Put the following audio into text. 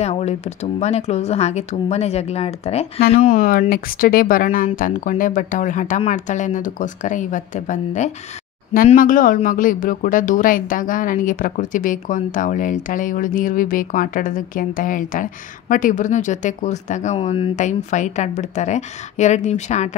ಅವಳಿಬ್ಬರು ತುಂಬಾ ಕ್ಲೋಸು, ಹಾಗೆ ತುಂಬಾ ಜಗಳ ಆಡ್ತಾರೆ. ನಾನು ನೆಕ್ಸ್ಟ್ ಡೇ ಬರೋಣ ಅಂತ ಅಂದ್ಕೊಂಡೆ, ಬಟ್ ಅವಳು ಹಠ ಮಾಡ್ತಾಳೆ ಅನ್ನೋದಕ್ಕೋಸ್ಕರ ಇವತ್ತೇ ಬಂದೆ. ನನ್ನ ಮಗಳು ಅವಳ ಮಗಳು ಇಬ್ಬರು ಕೂಡ ದೂರ ಇದ್ದಾಗ ನನಗೆ ಪ್ರಕೃತಿ ಬೇಕು ಅಂತ ಅವಳು ಹೇಳ್ತಾಳೆ, ಇವಳು ನೀರ್ವಿ ಬೇಕು ಆಟಾಡೋದಕ್ಕೆ ಅಂತ ಹೇಳ್ತಾಳೆ. ಬಟ್ ಇಬ್ಬರನ್ನೂ ಜೊತೆ ಕೂರಿಸಿದಾಗ ಒಂದು ಟೈಮ್ ಫೈಟ್ ಆಡಿಬಿಡ್ತಾರೆ. 2 ನಿಮಿಷ ಆಟ.